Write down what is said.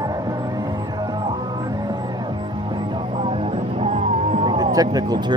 I think the technical term